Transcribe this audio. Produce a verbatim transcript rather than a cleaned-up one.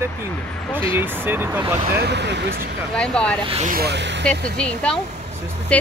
Pinda. Eu cheguei cedo em Taubaté, depois vou esticar. Vai embora. Vou embora. Sexto dia, então? Sexto dia.